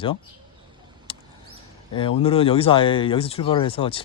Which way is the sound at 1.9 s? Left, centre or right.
Centre.